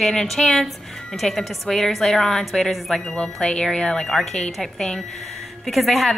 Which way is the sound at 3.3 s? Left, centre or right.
Left.